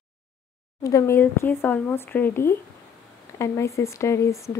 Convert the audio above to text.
The milk is almost ready and my sister is